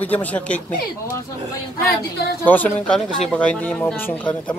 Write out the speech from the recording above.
Bigyan mo siya cake ni. Bawasan mo yung kanin. Bawasan mo yung kanin kasi baka hindi niya maubos yung kanin. Tama.